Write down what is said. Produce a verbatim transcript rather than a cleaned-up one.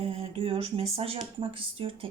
diyor, mesaj atmak istiyor.